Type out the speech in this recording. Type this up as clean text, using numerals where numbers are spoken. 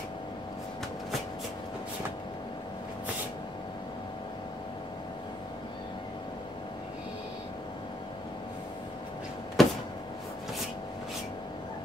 (no speech)